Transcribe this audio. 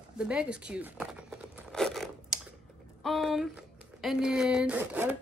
The bag is cute. And then the other